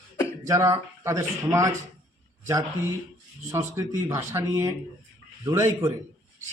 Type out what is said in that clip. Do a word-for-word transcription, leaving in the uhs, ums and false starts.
যারা তাদের সমাজ, জাতি, সংস্কৃতি, ভাষা নিয়ে লড়াই করে।